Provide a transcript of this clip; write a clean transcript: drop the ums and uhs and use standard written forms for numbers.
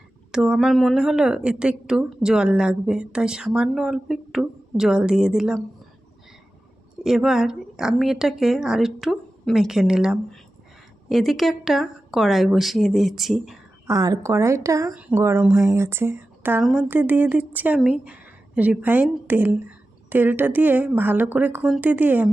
তো আমার মনে হলো এতে একটু জল লাগবে, তাই সামান্য অল্প একটু জল দিয়ে দিলাম। এবার আমি এটাকে আর একটু মেখে নিলাম। এদিকে একটা কড়াই বসিয়ে দিয়েছি, আর কড়াইটা গরম হয়ে গেছে। তার মধ্যে দিয়ে দিচ্ছি আমি রিফাইন তেল। তেলটা দিয়ে ভালো করে খুন্তি দিয়ে আমি।